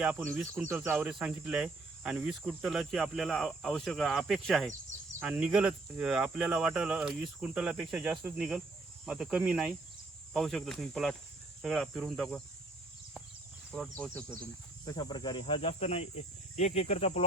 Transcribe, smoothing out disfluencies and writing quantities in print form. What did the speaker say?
आपण 20 क्विंटलचा आवरेज सांगितले आहे आणि 20 क्विंटलाची आपल्याला आवश्यक अपेक्षा आहे आणि निघलच. आपल्याला वाटलं 20 क्विंटलापेक्षा जास्तच निघल, मात्र कमी नाही. पाहू शकता तुम्ही प्लॉट सगळा फिरून दाखवा. प्लॉट पाहू शकता तुम्ही कशा प्रकारे. हा जास्त नाही, 1 एकरचा प्लॉट.